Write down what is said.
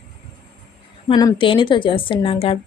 మనం తేనెతో చేస్తున్నాం కాబట్టి.